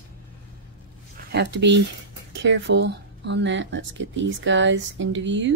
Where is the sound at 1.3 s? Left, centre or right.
Right.